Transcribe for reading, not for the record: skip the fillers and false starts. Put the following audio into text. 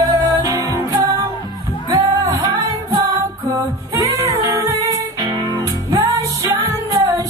Ningkham kahai phākho hili, ngashanda.